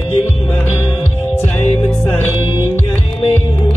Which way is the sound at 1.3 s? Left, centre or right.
Left.